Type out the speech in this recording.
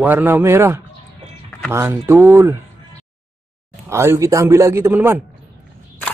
Warna merah. Mantul. Ayo kita ambil lagi teman-teman.